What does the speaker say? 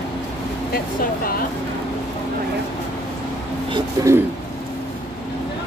That's so far. Oh, yeah.